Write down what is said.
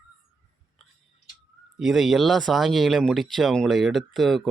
இதை எல்லா சாங்கியங்களையும் முடித்து அவங்கள எடுத்து.